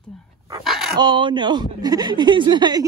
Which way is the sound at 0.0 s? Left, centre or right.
Centre.